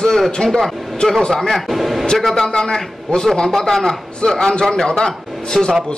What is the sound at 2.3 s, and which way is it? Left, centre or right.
A man's voice, left.